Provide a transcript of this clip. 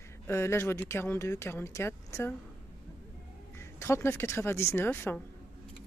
Là, je vois du 42, 44, 39,99.